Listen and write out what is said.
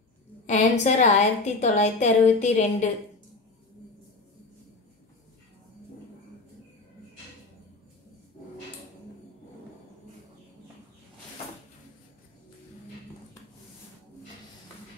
Answer 1962.